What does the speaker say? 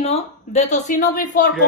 The tocino before.